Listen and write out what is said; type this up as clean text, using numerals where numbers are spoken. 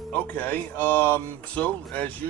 Okay, so as